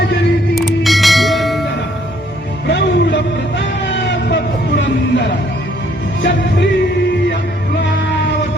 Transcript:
राजनीती धुरंधर, प्रौढ प्रताप पुरंदर, क्षत्रिय.